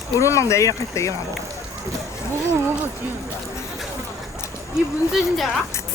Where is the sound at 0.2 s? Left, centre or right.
Left.